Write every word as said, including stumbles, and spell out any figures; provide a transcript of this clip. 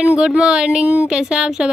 Good morning, कैसे आप सब?